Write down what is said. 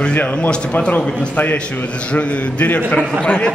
Друзья, вы можете потрогать настоящего директора заповедника.